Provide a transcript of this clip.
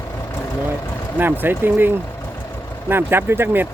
เรียบร้อยน้ำใสติ้งลิง น้ำจับอยู่จักเม็ด